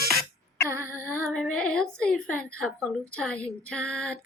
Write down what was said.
ค่ะแม่แม่ FC แฟนคลับของลูกชายแห่งชาติ